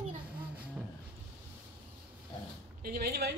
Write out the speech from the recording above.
애니.